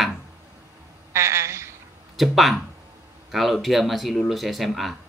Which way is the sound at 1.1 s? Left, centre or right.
Right.